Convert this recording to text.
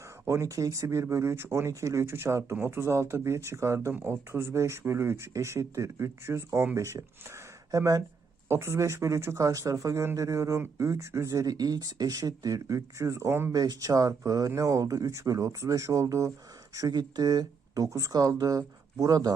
12 eksi 1 bölü 3, 12 ile 3'ü çarptım. 36, 1 çıkardım. 35 bölü 3 eşittir 315'i. Hemen 35 bölü 3'ü karşı tarafa gönderiyorum. 3 üzeri x eşittir 315 çarpı ne oldu? 3 bölü 35 oldu. Şu gitti. 9 kaldı. Burada.